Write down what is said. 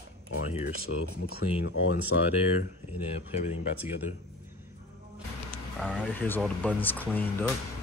on here. So I'm gonna clean all inside there and then put everything back together. All right, here's all the buttons cleaned up.